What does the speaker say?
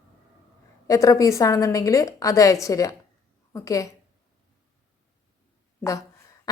എത്ര പീസാണെന്നുണ്ടെങ്കിൽ അത് അയച്ചു തരിക. ഓക്കെ, ഇതാ.